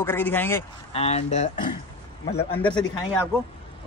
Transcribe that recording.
करके दिखाएंगे एंड मतलब अंदर से दिखाएंगे आपको।